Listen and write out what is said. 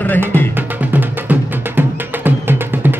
रहेंगे।